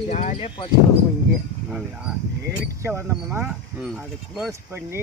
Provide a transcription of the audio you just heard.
ஜாலியாக படுத்துருப்போம் இங்கே. ஏறிக்கிட்ட வந்தோம்னா அது க்ளோஸ் பண்ணி.